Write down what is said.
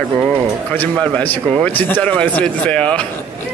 하고 거짓말 마시고 진짜로 말씀해 주세요.